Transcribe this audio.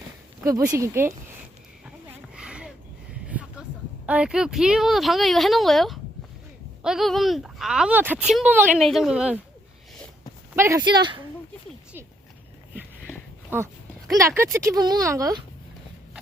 그 뭐시기게? 바꿨어. 아, 그 비밀번호 방금 이거 해놓은 거예요? 아, 이거 그럼 아무나 다 침범하겠네, 이 정도면. 빨리 갑시다. 공동 찍고 있지. 어. 근데 아카츠키 본부는 안 가요?